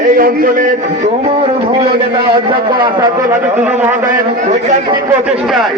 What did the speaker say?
এই অঞ্চলের প্রিয় নেতা অধ্যক্ষ আসাদুল হাবিব দুলু মহোদয়ের ঐকান্তিক প্রচেষ্টায়।